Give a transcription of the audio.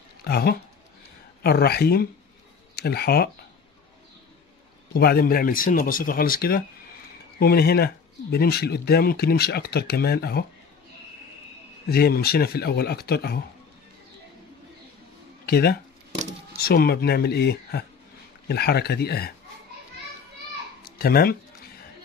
اهو الرحيم، الحاء، وبعدين بنعمل سنة بسيطة خالص كده، ومن هنا بنمشي لقدام، ممكن نمشي أكتر كمان اهو زي ما مشينا في الأول أكتر اهو كده. ثم بنعمل إيه؟ ها الحركة دي اهي، تمام.